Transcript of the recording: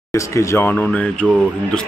इसके जवानों ने जो हिंदुस्तान।